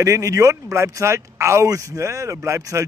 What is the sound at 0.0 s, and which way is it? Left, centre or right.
Speech, right.